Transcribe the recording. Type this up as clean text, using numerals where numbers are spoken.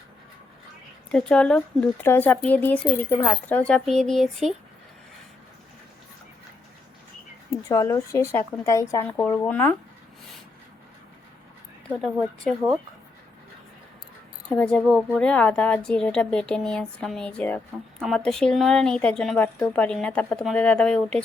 তো চলো দুধটাও চাপিয়ে দিয়েছি, ওইদিকে ভাতটাও চাপিয়ে দিয়েছি। জলও শেষ, এখন তাই চান করব না, তো ওটা হচ্ছে হোক। এবার যাবো ওপরে, আদা আর জিরেটা বেটে নিয়ে আসলাম। এই যে দেখো, আমার তো শিলনোড়া নেই, তার জন্য বাটতেও পারি না। তারপর তোমাদের দাদাভাই উঠে।